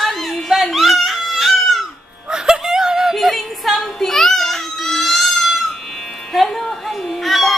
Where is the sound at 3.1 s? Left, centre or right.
Centre.